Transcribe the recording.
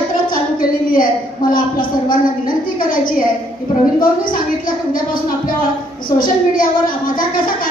यात्रा चालू केलेली आहे. मला आपल्या सर्वांना विनंती करायची आहे की प्रवीण भाऊंनी सांगितलं की उद्यापासून आपल्या सोशल मीडियावर माझा कसा.